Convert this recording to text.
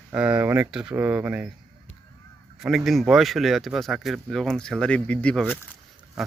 অনেকটা মানে অনেক দিন বয়স হলে অথবা চাকরির যখন স্যালারি বৃদ্ধি পাবে।